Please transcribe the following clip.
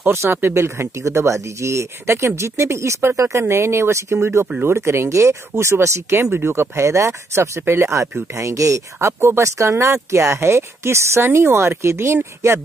और साथ में बेल घंटी को दबा दीजिए, ताकि हम जितने भी इस प्रकार का नए नए वशीकरण वीडियो अपलोड करेंगे उस वशीकरण वीडियो का फायदा सबसे पहले आप ही उठाएंगे। आपको बस करना क्या है कि शनिवार के दिन या